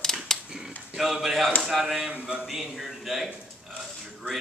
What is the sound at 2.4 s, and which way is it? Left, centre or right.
Speech, centre.